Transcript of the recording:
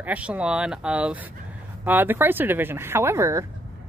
Echelon of the Chrysler division. However,